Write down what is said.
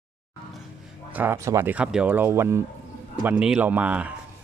ครับสวัสดีครับเดี๋ยวเราวันนี้เรามา